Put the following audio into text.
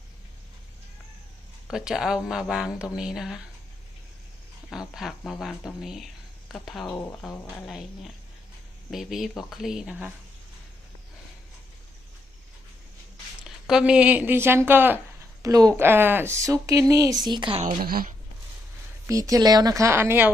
ก็จะเอามาวางตรงนี้นะคะ เอาผักมาวางตรงนี้กะเพราเอาอะไรเนี่ย baby broccoli นะคะ ก็มีดิฉันก็ปลูกซูกินี่สีขาวนะคะ ปีที่แล้วนะคะ อันนี้เอา